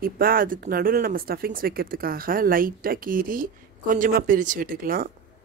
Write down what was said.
இப்போ அதுக்கு நடுவில் நம்ம ஸ்டஃபிங்ஸ் வைக்கிறதுக்காக லைட்டாக கீறி கொஞ்சமாக பிரித்து விட்டுக்கலாம்.